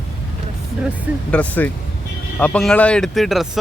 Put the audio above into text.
Dress. അപ്പം നിങ്ങളെ എടുത്ത് ഡ്രസ്സ്.